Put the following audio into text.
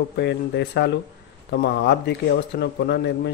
European దేశాలు తమ ఆర్థిక వ్యవస్థను పునర్నిర్మించుకోవడానికి.